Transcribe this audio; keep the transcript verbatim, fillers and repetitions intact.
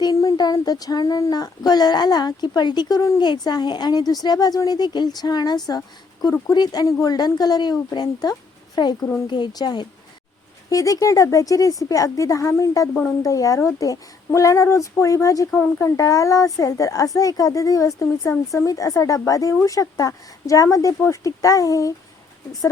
तीन मिनिटानंतर छान कलर आला की पलटी करून घ्यायचं आहे आणि दुसऱ्या बाजूने देखील छान असं कुरकुरीत आणि गोल्डन कलर येऊपर्यंत फ्राय करून घ्यायचे आहेत. ही देखील डब्याची रेसिपी अगदी दहा मिनिटात बनवून तयार होते. मुलांना रोज पोळी भाजी खाऊन कंटाळा आला असेल तर असं एखादा दिवस तुम्ही चमचमीत असा डब्बा देऊ शकता, ज्यामध्ये पौष्टिकता आहे.